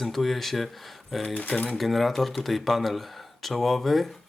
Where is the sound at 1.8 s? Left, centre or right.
Centre.